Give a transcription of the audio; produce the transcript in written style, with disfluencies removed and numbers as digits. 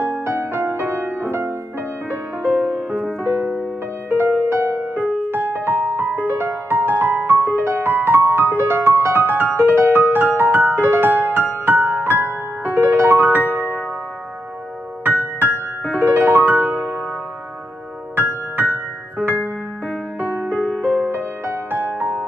(no speech)